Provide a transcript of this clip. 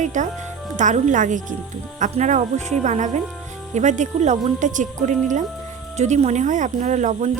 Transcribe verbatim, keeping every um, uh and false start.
এটা দারুণ লাগে কিন্তু, আপনারা অবশ্যই বানাবেন। এবার দেখুন লবণটা চেক করে নিলাম, যদি মনে হয় আপনারা লবণ।